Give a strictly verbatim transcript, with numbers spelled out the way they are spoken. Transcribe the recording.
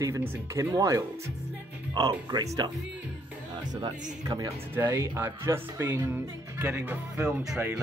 Stevens and Kim Wilde. Oh, great stuff. Uh, so that's coming up today. I've just been getting the film trailer.